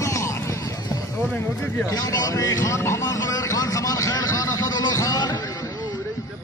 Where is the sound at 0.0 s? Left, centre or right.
Left.